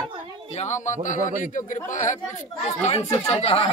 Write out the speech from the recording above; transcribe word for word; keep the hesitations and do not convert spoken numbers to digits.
यहाँ माता रानी की कृपा है, कुछ कुछ टाइम से चल रहा है।